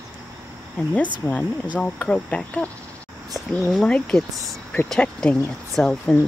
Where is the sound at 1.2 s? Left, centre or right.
Centre.